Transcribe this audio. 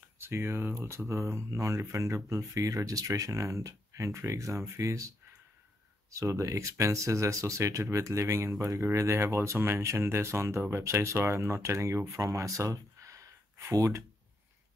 See here also the non-refundable fee, registration and entry exam fees. So the expenses associated with living in Bulgaria, they have also mentioned this on the website, so I'm not telling you from myself. Food.